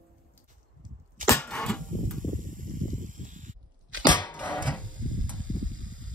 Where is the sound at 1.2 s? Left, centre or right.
Centre.